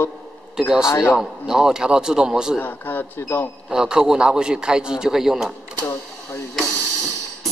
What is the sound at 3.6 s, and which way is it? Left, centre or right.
A man's voice, centre.